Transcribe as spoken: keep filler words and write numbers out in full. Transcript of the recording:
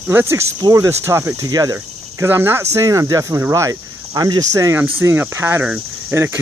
Let's explore this topic together, because I'm not saying I'm definitely right. I'm just saying I'm seeing a pattern and a